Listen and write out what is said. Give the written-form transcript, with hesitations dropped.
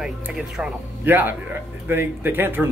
Against Toronto. Yeah, they can't turn